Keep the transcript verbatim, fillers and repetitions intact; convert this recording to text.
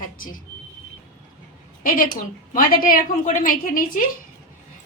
খাচ্ছি। এই দেখুন, ময়দাটা এরকম করে মেখে নিয়েছি।